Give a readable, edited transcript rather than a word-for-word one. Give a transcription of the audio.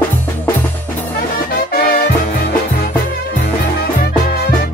(no speech)